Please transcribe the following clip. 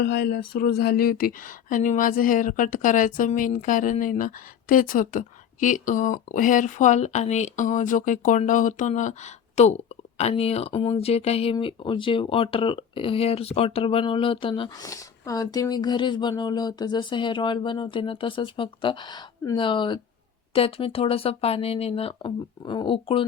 व्हायला सुरू झाली होती. आणि माझं हेअरकट करायचं मेन कारण आहे ना तेच होतं की हेअरफॉल आणि जो काही कोंडा होतो ना तो. आणि मग जे काही मी जे हेअर वॉटर बनवलं होतं ना, ते मी घरीच बनवलं होतं. जसं हेअर ऑइल बनवते ना तसंच, फक्त त्यात मी थोडंसं पाण्याने ना उकळून.